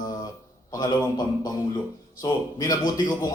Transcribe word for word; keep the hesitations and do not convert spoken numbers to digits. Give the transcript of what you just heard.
Pangalawang Pang- Pangulo. So, minabuti ko pong